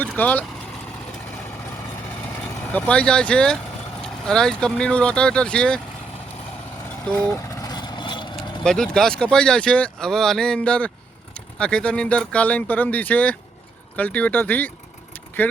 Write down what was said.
જ ખળ કપાઈ જાય છે. અરાઇઝ કંપનીનું રોટાવેટર છે, તો બધું જ ઘાસ કપાઈ જાય છે. હવે આની અંદર, આ ખેતરની અંદર કાલ લઈને પરમ દિવસે કલ્ટિવેટરથી ખેડ.